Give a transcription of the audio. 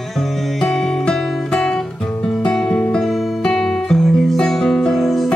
(no speech)